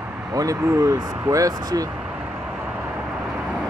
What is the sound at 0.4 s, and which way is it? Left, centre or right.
Speech, right.